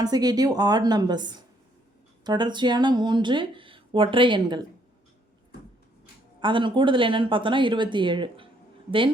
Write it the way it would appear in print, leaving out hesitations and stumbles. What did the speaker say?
Consecutive add numbers, தொடர்ச்சியான மூன்று ஒற்றை எண்கள். அதன் கூடுதல் என்னென்னு பார்த்தோன்னா 27. தென்.